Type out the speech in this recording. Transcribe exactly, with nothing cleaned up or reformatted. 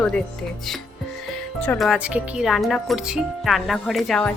রোদের তেজ। চলো আজকে কি রান্না করছি, রান্নাঘরে যাওয়া।